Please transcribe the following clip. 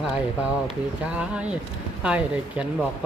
อ้ายเฝ้าพี่ชาย อ้ายได้เขียนบอก